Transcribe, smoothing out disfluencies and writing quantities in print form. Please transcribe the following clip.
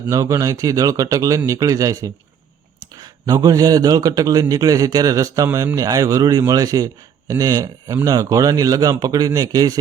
નવઘણ અહીંથી દળ કટક લઈને નીકળી જાય છે. નવઘણ જ્યારે દળ કટક લઈને નીકળે છે ત્યારે રસ્તામાં એમને આય વરુડી મળે છે અને એમના ઘોડાની લગામ પકડીને કહે છે.